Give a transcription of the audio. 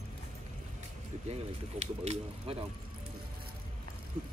Cái chén này cái cục tôi bự hết không?